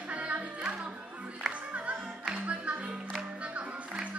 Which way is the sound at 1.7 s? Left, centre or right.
Right.